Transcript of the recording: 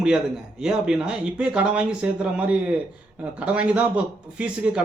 முடியாதுங்க. ஏன் அப்படின்னா இப்போயே கடன் வாங்கி சேர்த்துற மாதிரி, கடன் வாங்கி தான் இப்போ ஃபீஸுக்கு.